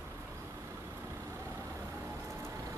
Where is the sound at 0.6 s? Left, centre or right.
Right.